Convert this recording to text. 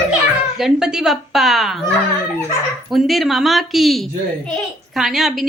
गणपती बाप्पा, उंदीर मामा की जय. खाण्या.